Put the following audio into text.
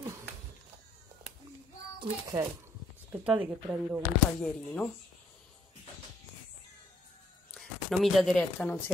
Ok, aspettate che prendo un taglierino. Non mi date retta, non si